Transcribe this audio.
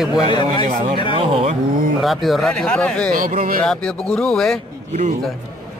Bueno. Un elevador rojo, ¿eh? Rápido, rápido, profe. No, profe. Rápido, gurú, ¿eh? Gurú.